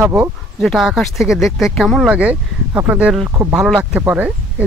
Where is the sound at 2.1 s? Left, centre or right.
Right.